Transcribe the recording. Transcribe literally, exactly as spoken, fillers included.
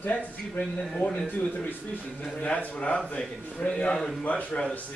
Texas, you bring in more than two or three species. And that's what I'm thinking. I Bring in- would much rather see.